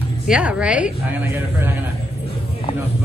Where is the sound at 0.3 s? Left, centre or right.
Centre.